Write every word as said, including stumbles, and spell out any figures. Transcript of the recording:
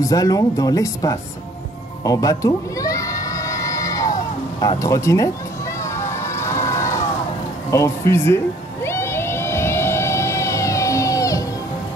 Allons dans l'espace. En bateau? À trottinette? En fusée? Oui!